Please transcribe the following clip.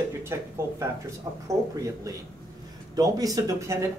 Your technical factors appropriately. Don't be so dependent.